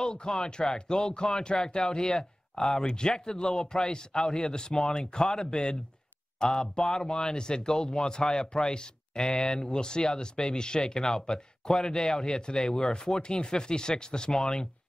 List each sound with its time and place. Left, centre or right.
0.0 s speech: centre